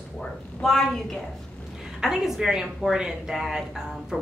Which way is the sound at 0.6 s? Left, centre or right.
Centre.